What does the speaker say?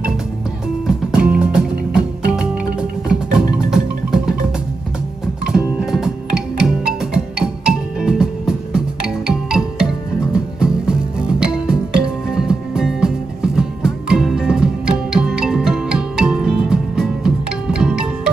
(no speech)